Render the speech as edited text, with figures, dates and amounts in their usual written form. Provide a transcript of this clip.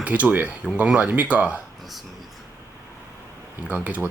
개조의 용광로 아닙니까? 맞습니다. 인간 개조가.